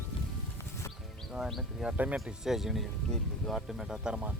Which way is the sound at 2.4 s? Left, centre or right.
Centre.